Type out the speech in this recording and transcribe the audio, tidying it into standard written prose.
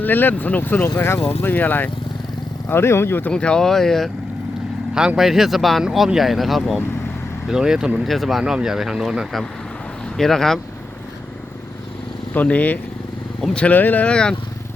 เล่นๆสนุกสนุกนะครับผมไม่มีอะไร เอาที่ผมอยู่ตรงแถว ทางไปเทศบาลอ้อมใหญ่นะครับ ผมอยู่ตรงนี้ถนนเทศบาลอ้อมใหญ่ไปทางโน้นนะครับ นี่นะครับ ต้นนี้ ผมเฉลยเลยแล้วกัน